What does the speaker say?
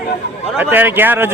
અત્યારે ક્યાં રજૂ?